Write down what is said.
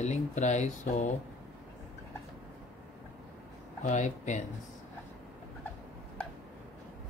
Selling price of 5 pens.